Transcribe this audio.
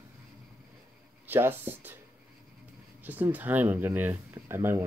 Just in time, I might want.